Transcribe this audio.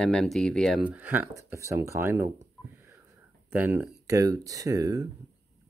MMDVM hat of some kind, or then go to